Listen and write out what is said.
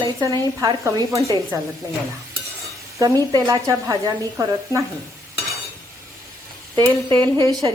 चालायचं नाही, फार कमी पण तेल चालत नाही याला. कमी तेलाच्या भाज्या मी करत नाही. तेल हे.